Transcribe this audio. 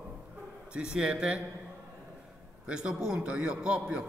Ci siete? A questo punto io copio.